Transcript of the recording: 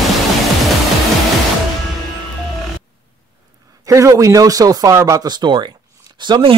Here's what we know so far about the story. Something